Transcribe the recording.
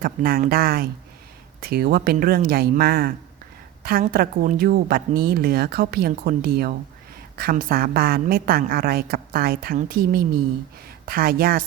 กับนางได้ ถือว่าเป็นเรื่องใหญ่มาก ทั้งตระกูลยู่บัดนี้เหลือเขาเพียงคนเดียว คำสาบานไม่ต่างอะไรกับตายทั้งที่ไม่มีทายาท